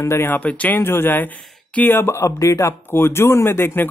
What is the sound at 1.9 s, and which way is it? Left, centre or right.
Speech, left.